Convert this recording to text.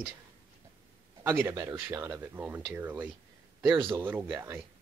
I'll get a better shot of it momentarily. There's the little guy.